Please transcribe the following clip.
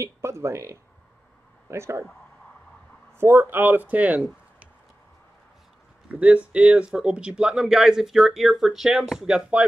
Potvin. Nice card. 4 out of 10. This is for OPC Platinum. Guys, if you're here for Champs, we got 5